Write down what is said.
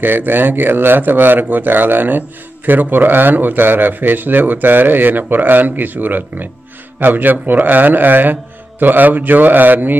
कहते हैं कि अल्लाह तबारक व तआला ने फिर कुरान उतारा, फ़ैसले उतारे, यानी कुरान की सूरत में। अब जब कुरान आया तो अब जो आदमी।